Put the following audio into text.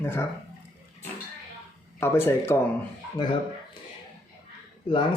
นะครับ เอาไปใส่กล่องนะครับ ล้าง